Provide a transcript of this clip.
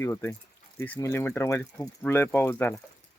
होतंय. 30 मिलीमीटर म्हणजे खूप लय पाऊस झाला.